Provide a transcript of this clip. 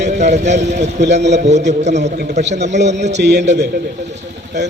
തടഞ്ഞാൽ നിൽക്കില്ല എന്നുള്ള ബോധ്യമൊക്കെ നമുക്കുണ്ട്. പക്ഷെ നമ്മളൊന്ന് ചെയ്യേണ്ടത്,